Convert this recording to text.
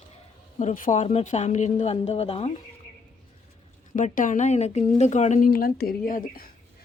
ஒரு ஃபார்மர் ஃபேமிலிலேருந்து வந்தவ தான். பட் ஆனால் எனக்கு இந்த கார்டனிங்லாம் தெரியாது.